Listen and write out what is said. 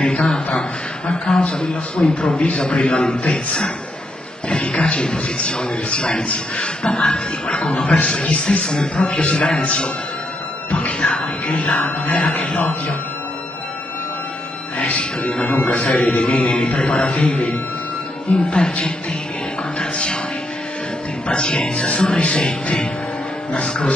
Meritata a causa della sua improvvisa brillantezza, efficace imposizione del silenzio da parte di qualcuno perso egli stesso nel proprio silenzio. Pochi tavoli più in là non era che l'odio. Esito di una lunga serie di minimi preparativi, impercettibili contrazioni d'impazienza, sorrisetti nascosti.